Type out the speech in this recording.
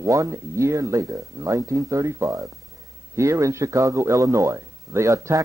1 year later, 1935, here in Chicago, Illinois, they attacked.